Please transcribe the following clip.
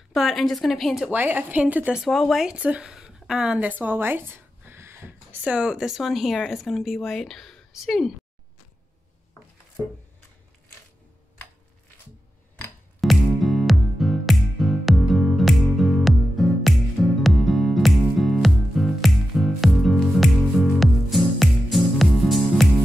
But I'm just going to paint it white. I've painted this wall white and this wall white. So this one here is going to be white soon.